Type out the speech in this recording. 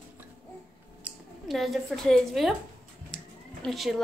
That is it for today's video. Make sure you